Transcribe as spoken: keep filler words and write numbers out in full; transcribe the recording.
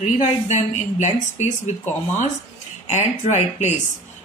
Rewrite them in blank space with commas at right place.